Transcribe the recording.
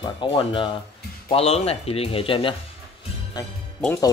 Và cấu hình quá lớn này thì liên hệ cho em nhé. Đây, 4 tụ.